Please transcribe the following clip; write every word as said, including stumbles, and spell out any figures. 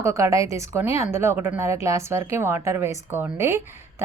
ఒక కడాయి తీసుకొని అందులో ఒకటిన్నర గ్లాస్ వరకు వాటర్ వేసుకోండి.